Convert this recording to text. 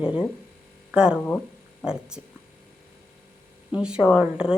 ഒരു കർവും വരച്ചു. ഈ ഷോൾഡർ.